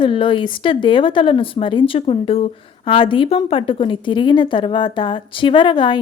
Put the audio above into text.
ఇష్ట దేవతలను స్మరించుకుంటూ ఆ దీపం పట్టుకుని తిరిగిన తర్వాత చివరగా.